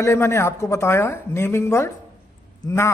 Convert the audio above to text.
पहले मैंने आपको बताया है नेमिंग वर्ड, नाम।